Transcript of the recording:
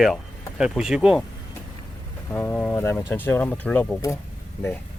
잘 보시고, 그다음에 전체적으로 한번 둘러보고, 네.